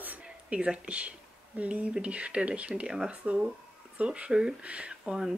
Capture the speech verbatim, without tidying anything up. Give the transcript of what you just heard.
Wie gesagt, ich liebe die Stelle. Ich finde die einfach so, so schön. Und